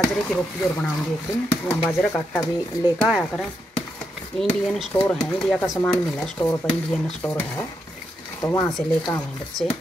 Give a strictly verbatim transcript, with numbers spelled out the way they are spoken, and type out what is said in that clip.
बाजरे की रोटी और बनाऊंगी एक दिन। यहाँ बाजरे का आटा भी लेकर आया करें, इंडियन स्टोर है, इंडिया का सामान मिला स्टोर पर, इंडियन स्टोर है, तो वहाँ से लेकर आए बच्चे।